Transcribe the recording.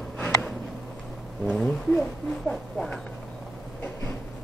电梯向下。